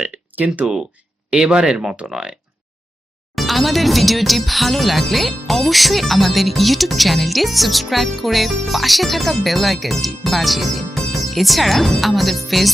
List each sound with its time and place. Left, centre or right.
0.0 s speech: right
1.3 s speech: centre
3.3 s speech: centre